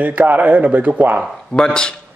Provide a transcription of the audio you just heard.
Kare eno be kikwano. But.